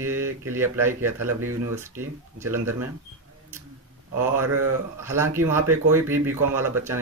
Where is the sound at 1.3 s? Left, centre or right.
Right.